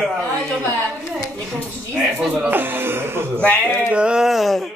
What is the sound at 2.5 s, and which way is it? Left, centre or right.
Speech, right.